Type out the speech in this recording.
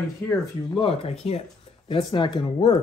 Here, if you look, I can't, that's not going to work.